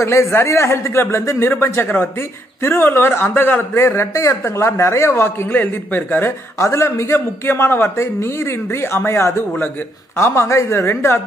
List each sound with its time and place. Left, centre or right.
0.0 s a man's voice: left
5.5 s speech: left
6.6 s a man's voice: left